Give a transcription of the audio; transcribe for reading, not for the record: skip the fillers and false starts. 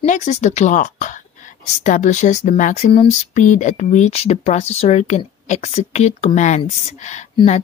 Next is the clock. Establishes the maximum speed at which the processor can execute commands, not